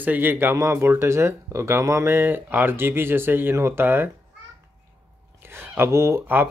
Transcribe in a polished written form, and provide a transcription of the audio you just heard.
जैसे ये gamma voltage है और गामा में RGB जैसे इन होता है। अब वो आप।